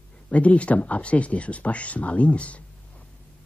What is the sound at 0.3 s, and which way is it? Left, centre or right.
Speech, left.